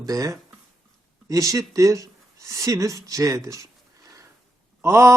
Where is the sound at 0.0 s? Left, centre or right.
Right.